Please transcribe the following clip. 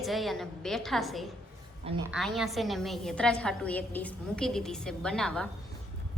જઈ અને બેઠા છે. અને અહીંયા છે ને મેં હેતરાજ હાટું એક ડીશ મૂકી દીધી છે બનાવવા.